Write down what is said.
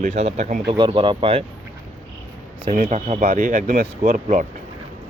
40,000 টাকার মতো ঘর ভাড়া পায়। সেমি পাকা বাড়ি, একদম স্কোয়ার প্লট।